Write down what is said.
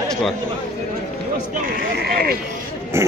تبارك.